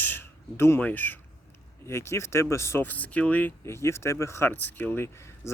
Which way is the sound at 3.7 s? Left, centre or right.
Left.